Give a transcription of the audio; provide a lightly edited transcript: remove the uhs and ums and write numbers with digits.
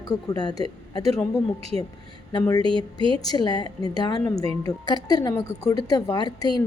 கூடாது. அது ரொம்ப முக்கியம். நம்மளுடைய பேச்சில் நிதானம் வேண்டும். கர்த்தர் நமக்கு கொடுத்த வார்த்தையின்.